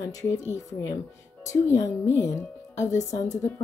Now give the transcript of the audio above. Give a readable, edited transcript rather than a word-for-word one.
Country of Ephraim, two young men of the sons of the